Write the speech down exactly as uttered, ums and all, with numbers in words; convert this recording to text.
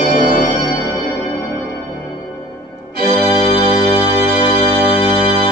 (no speech)